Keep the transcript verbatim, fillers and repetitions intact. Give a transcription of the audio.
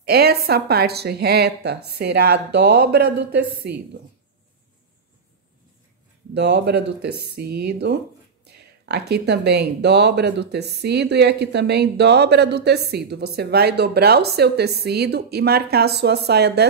Essa parte reta será a dobra do tecido. Dobra do tecido. Aqui também dobra do tecido e aqui também dobra do tecido. Você vai dobrar o seu tecido e marcar a sua saia dessa